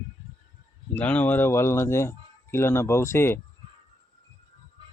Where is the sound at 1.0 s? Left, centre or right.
Centre.